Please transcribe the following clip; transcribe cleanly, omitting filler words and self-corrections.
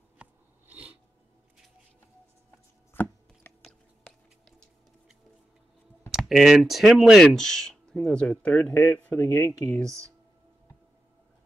And Tim Lynch. I think that was our third hit for the Yankees.